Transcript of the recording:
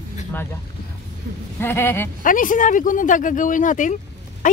Maga. Ano yung sinabi ko na gagawin natin?